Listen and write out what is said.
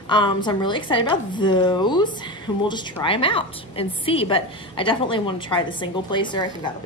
So I'm really excited about those, and we'll just try them out and see, but I definitely want to try the single placer. I think that'll be